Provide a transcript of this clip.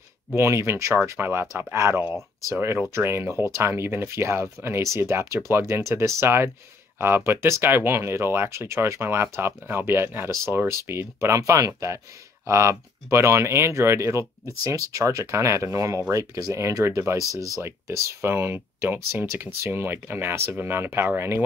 won't even charge my laptop at all. So it'll drain the whole time, even if you have an AC adapter plugged into this side. But this guy won't. It'll actually charge my laptop, albeit at a slower speed, but I'm fine with that. But on Android, it seems to charge it kind of at a normal rate because the Android devices like this phone don't seem to consume like a massive amount of power anyway.